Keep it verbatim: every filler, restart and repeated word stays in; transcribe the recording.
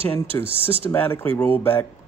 Tend to systematically roll back.